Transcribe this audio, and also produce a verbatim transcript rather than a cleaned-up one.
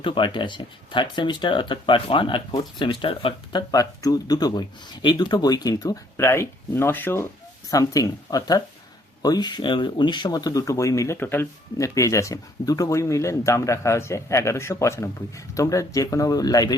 দুটো পার্টে আছে, থার্ড সেমিস্টার অর্থাৎ পার্ট ওয়ান আর ফোর্থ সেমিস্টার অর্থাৎ পার্ট টু, দুটো বই। এই দুটো বই কিন্তু প্রায় নশো সামথিং, অর্থাৎ ওই উনিশশো মতো দুটো বই মিলে টোটাল পেজ আছে। দুটো বই মিলে দাম রাখা হয়েছে এগারোশো পঁচানব্বই। তোমরা যে কোনো লাইব্রেরি।